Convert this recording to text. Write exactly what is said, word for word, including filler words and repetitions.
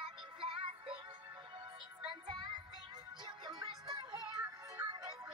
Life in plastic. It's fantastic. You can brush my hair, undress me.